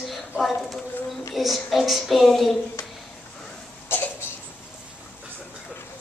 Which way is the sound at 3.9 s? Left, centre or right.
Left.